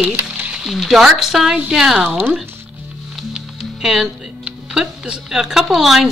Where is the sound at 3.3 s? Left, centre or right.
Centre.